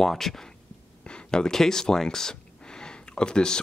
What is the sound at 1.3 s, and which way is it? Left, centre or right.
Speech, centre.